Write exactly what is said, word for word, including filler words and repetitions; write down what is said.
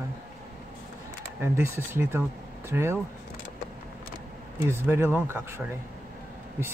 And this is little trail is very long actually. You